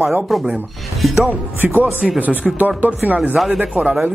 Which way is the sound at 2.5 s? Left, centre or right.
Right.